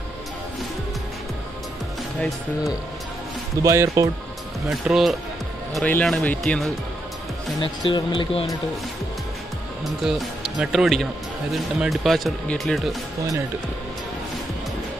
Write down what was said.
Guys, Dubai airport metro റെയിലാണ് wait ചെയ്യുന്നത്. Next ടെർമിനലിലേക്ക് പോകാനായിട്ട് നമുക്ക് മെട്രോ പിടിക്കണം, അതായത് നമ്മുടെ ഡിപ്പാച്ചർ ഗേറ്റിലോട്ട് പോകാനായിട്ട്.